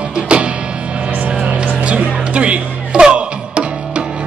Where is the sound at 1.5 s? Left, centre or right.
Right.